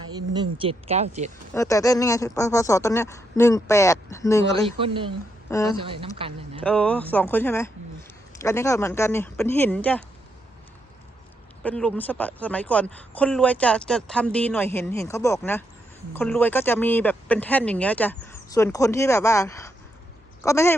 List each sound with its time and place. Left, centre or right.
0.2 s speech: centre
1.5 s speech: centre
4.8 s speech: centre
5.5 s speech: centre
5.8 s speech: centre
6.6 s speech: centre
11.6 s speech: centre